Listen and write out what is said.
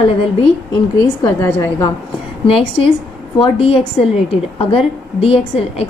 Level भी increase करता जाएगा। Next is for deaccelerated. अगर डी